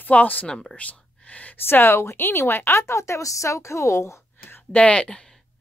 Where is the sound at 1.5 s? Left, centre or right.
Left.